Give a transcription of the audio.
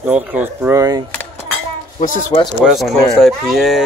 North Coast Brewing. What's this West Coast one West Coast IPA.